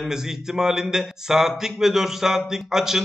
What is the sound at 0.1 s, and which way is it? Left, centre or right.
Speech, centre.